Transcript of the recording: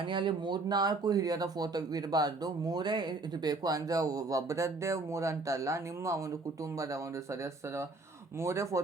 ಮನೆಯಲ್ಲಿ ಮೂರ್ನಾಲ್ಕು ಹಿರಿಯರ ಫೋಟೋ ಇರಬಾರ್ದು, ಮೂರೇ ಇರಬೇಕು. ಅಂದರೆ ಒಬ್ಬರದ್ದೇ ಮೂರಂತಲ್ಲ, ನಿಮ್ಮ ಒಂದು ಕುಟುಂಬದ ಒಂದು ಸದಸ್ಯರ ಮೂರೇ ಫೋಟೋ.